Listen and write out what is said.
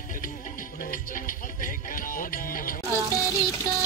और घी।